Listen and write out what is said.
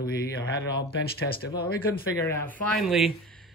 We had it all bench tested, but we couldn't figure it out. Finally,